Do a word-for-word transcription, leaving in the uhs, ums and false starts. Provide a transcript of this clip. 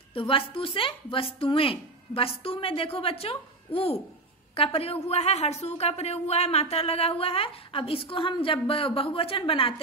तो वस्तु से वस्तुएं, वस्तु में देखो बच्चों उ का प्रयोग हुआ है, हर्षु का प्रयोग हुआ है, मात्रा लगा हुआ है। अब इसको हम जब बहुवचन बनाते।